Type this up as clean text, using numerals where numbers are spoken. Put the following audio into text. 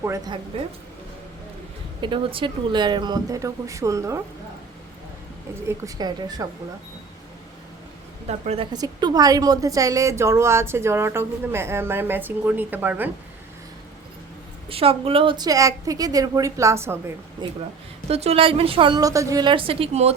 পরে থাকবে। এটা হচ্ছে টু লেয়ারের মধ্যে, এটাও খুব সুন্দর। এই যে 21 ক্যারেটের সবগুলো। তারপরে দেখাচ্ছি একটু ভারীর মধ্যে চাইলে জড়োয়া আছে, জড়োয়াটাও কিন্তু মানে ম্যাচিং করে নিতে পারবেন। সবগুলো হচ্ছে 1 থেকে 1.5 ভরি প্লাস হবে এগুলো। তো চলে আসবেন স্বর্ণলতা জুয়েলার্সে, ঠিক।